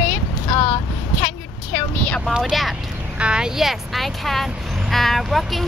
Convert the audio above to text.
Can you tell me about that? Yes, I can. Walking.